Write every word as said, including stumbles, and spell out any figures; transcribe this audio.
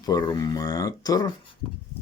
Амперметр.